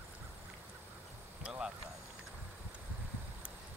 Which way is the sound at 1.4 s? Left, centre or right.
Centre.